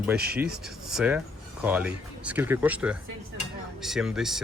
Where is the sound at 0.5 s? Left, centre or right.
Centre.